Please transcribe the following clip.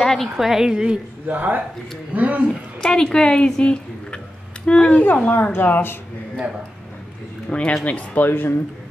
Daddy crazy. Is that hot? Daddy crazy. When are you going to learn, Josh? Never. When he has an explosion.